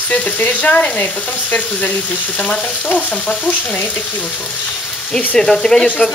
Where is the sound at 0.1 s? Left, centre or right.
Left.